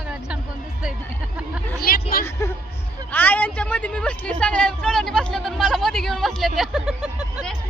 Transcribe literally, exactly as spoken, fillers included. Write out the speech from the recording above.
सगळ्यात छान कोण दिसतंय ते. आयांच्या मध्ये मी बसली, सगळ्या कडाने बसल्या तर मला मध्ये घेऊन बसल्या त्या.